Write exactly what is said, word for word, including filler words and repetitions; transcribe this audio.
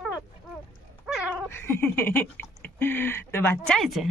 তো বাচ্চা আছে।